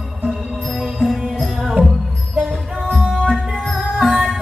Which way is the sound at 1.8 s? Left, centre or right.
Left.